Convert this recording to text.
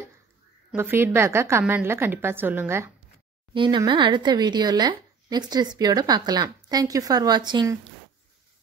உங்கள் ஃபீட்பேக்கை கமெண்டில் கண்டிப்பாக சொல்லுங்கள். இனி நம்ம அடுத்த வீடியோவில் நெக்ஸ்ட் ரெசிபியோடு பார்க்கலாம். Thank you for வாட்சிங்.